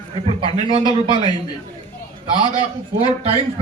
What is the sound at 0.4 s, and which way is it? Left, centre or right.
Speech, right.